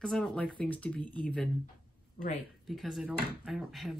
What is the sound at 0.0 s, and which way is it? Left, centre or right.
Speech, centre.